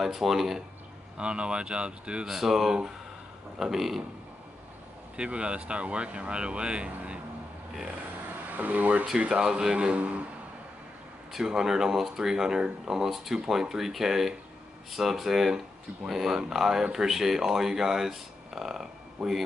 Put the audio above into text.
20th. I don't know why jobs do that. So, I mean, people gotta start working right away. Yeah. I mean, we're 2,200, almost 300, almost 2.3K subs in, and I appreciate all you guys. We